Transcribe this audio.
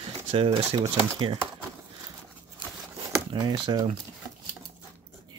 So let's see what's in here. Alright, so.